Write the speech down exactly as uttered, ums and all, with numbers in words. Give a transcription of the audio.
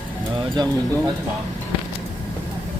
야장도 하지 마.